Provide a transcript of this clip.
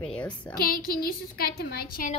Videos. So. Can you subscribe to my channel?